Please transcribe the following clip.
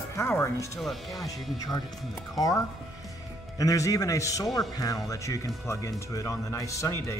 Power and you still have gas, you can charge it from the car. And there's even a solar panel that you can plug into it on the nice sunny day.